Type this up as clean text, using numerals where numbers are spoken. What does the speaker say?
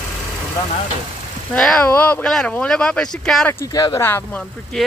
Não dá nada. É, ô, galera, vamos levar pra esse cara aqui quebrado, mano. Porque